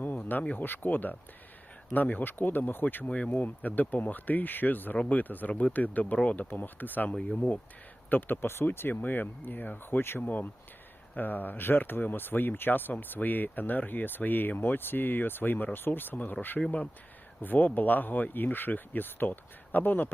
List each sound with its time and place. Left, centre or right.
0.3 s speech: left
7.2 s speech: left
8.1 s speech: left
10.2 s speech: left